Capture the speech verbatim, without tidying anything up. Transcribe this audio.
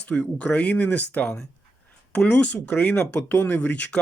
України не стане. Плюс Україна потоне в річках.